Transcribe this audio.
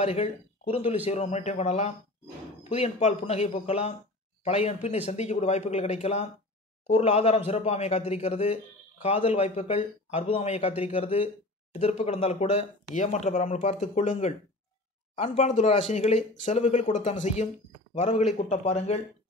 வியாபாரிகள் குறுந்தொழில் செய்வோர் முன்னேற்றம் காணலாம். புதிய நட்பால் புன்னகையை போக்கலாம். பழைய நட்பினை சந்திக்கக்கூடிய வாய்ப்புகள் கிடைக்கலாம். பொருள் ஆதாரம் சிறப்பாக அமைய காத்திருக்கிறது. காதல் வாய்ப்புகள் அற்புதம் அமைய காத்திருக்கிறது. எதிர்ப்பு கிடந்தால் கூட ஏமாற்றம் வராமல் பார்த்துக் கொள்ளுங்கள். அன்பான துளராசினிகளை, செலவுகள் கூடத்தான் செய்யும், வரவுகளை கூட்ட பாருங்கள்.